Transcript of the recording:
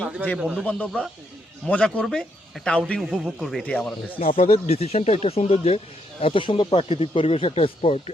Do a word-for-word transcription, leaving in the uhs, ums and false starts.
যে বন্ধু বান্ধবরা মজা করবে, একটা আউটিং উপভোগ করবে, এটাই আমার না, আপনাদের ডিসিশনটা একটা সুন্দর যে এত সুন্দর প্রাকৃতিক পরিবেশ একটা স্পট।